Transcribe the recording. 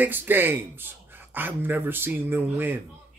Knicks games. I've never seen them win.